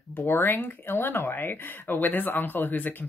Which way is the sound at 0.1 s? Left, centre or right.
Left.